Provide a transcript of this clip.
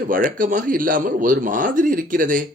வழக்கமாக இல்லாமல் ஒரு மாதிரி இருக்கிறதே.